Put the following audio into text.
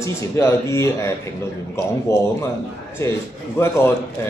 之前都有啲評論員講過，咁啊，即係如果一個。